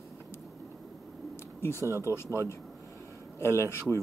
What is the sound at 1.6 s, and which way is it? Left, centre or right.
Speech, left.